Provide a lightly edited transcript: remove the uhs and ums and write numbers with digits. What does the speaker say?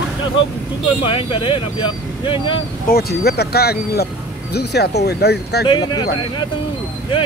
Giao thông chúng tôi mời anh về đấy để làm việc nhá anh nhá. Tôi chỉ biết là các anh lập giữ xe tôi ở đây, các anh lập đây là tại ngã tư nhá.